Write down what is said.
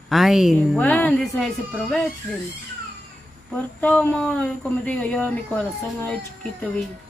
Ay, no. Bueno, dice, ese provecho, dice. Por todo modo, como digo yo, mi corazón es chiquito, vi.